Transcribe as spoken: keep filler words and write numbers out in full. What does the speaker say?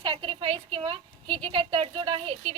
Sacrifice किंवा ही जी काही तडजोड आहे ती.